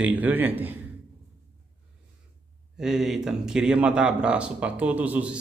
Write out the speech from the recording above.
Viu, gente? Eita, queria mandar abraço para todos os